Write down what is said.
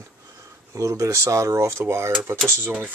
A little bit of solder off the wire, but this is only